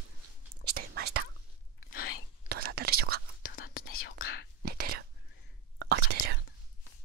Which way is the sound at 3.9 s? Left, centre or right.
Left.